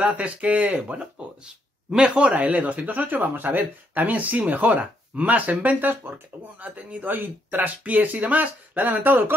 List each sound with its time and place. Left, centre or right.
0.0 s speech: right
1.1 s speech: right
7.5 s speech: right